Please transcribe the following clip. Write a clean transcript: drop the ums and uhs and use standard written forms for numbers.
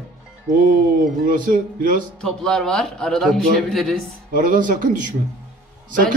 Oo, burası biraz Toplar var. Aradan Toplar. düşebiliriz. Aradan sakın düşme. Sakın.